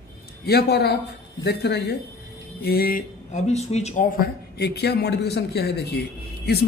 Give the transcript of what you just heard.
यहाँ पर आप देखते रहिए, ये अभी स्विच ऑफ है, ये क्या मॉडिफिकेशन किया है देखिए। इस।